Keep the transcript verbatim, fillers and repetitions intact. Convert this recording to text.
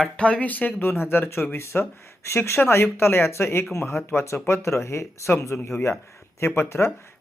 अठ्ठावीस एक दोन हजार चोवीसचं शिक्षण आयुक्तालयाचं एक महत्त्वाचं पत्र हे समजून घेऊया. हे पत्र.